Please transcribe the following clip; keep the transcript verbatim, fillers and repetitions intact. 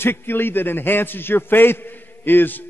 Particularly that enhances your faith is